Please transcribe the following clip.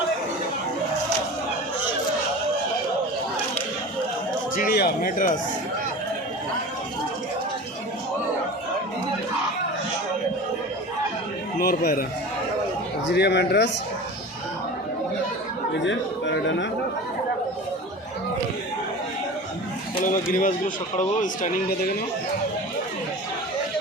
জিরিয়া ম্যাড্রাস। নর পায়রা জিরিয়া ম্যাড্রাস। এই যে পায়রাডানা। চলো এবার গিরিবাজগুলো সব করাবো, স্ট্যান্ডিংটা দেখে নাও।